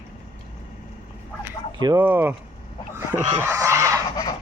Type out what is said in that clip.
কিয়?